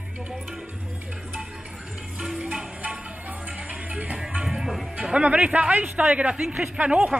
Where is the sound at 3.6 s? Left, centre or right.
Right.